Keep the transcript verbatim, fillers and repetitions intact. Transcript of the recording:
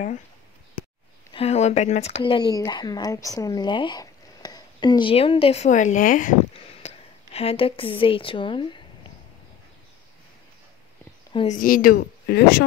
ها هو بعد ما تقلى لي اللحم مع البصل مليح، نجيو نضيفو عليه هذاك الزيتون ونزيدو le.